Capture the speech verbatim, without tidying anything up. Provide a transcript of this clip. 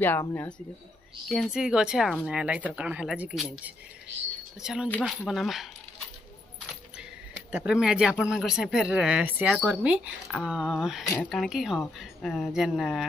ଆମ୍ ନାଇଁ ଆସି ଦେଖୁନ୍, କେନ୍ସି ଗଛେ ଆମ୍ ନାଇଁ ହେଲା ଏଥର। କାଣା ହେଲା ଯେ କି ଜାଣିଛି। ତ ଚାଲୁନ୍ ଯିମା, ବନାମା। ତାପରେ ମୁଇଁ ଆଜି ଆପଣମାନଙ୍କର ସାଙ୍ଗେ ଫେର୍ ସେୟାର କର୍ମି କାଣା କି, ହଁ, ଯେନ୍।